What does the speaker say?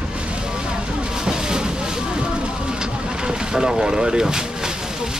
啊，老货落来你哦。